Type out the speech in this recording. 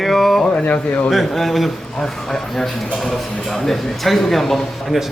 안녕하세요. 네, 아니요. 안녕하십니까. 반갑습니다. 네, 자기소개 한번. 안녕하십니까.